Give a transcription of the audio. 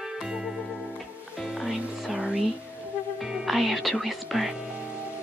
I'm sorry. I have to whisper.